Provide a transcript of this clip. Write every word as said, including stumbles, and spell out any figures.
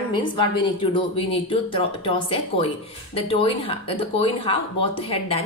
Means what we need to do? We need to throw, toss a coin. The coin, the coin have both head and